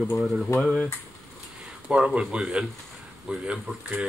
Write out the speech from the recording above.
Por el jueves. Bueno, pues muy bien, porque.